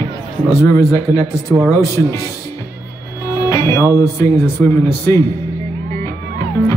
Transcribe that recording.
And those rivers that connect us to our oceans, and all those things that swim in the sea.